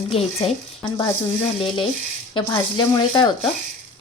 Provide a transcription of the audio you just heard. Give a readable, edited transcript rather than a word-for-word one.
घ्यायचं आहे. आणि भाजून झालेले आहे. या भाजल्यामुळे काय होतं?